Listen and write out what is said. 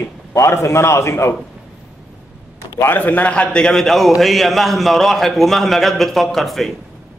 وعارف ان أنا عظيم قوي، وعارف ان أنا حد جامد قوي، وهي مهما راحت ومهما جت بتفكر فيا.